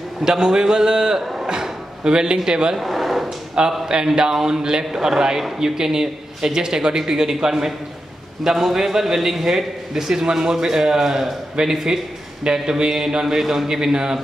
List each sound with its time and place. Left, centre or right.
0.2 s a man's voice: centre
2.8 s a sound: centre
3.5 s a man's voice: centre